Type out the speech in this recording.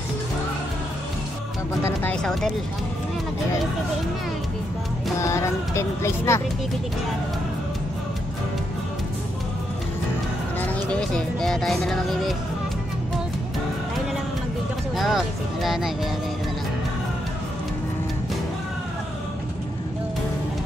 Papunta na tayo sa hotel. Ayan. Quarantine place na. Wala nang EBS eh, kaya tayo na lang mag-EBS. Tayo na lang mag-video kasi wala Oo, wala na eh, kaya ganito na lang.